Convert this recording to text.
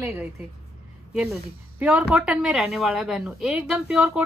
ले गए थे। ये लो जी, प्योर कॉटन में रहने वाला है बहनों, एकदम प्योर कॉटन।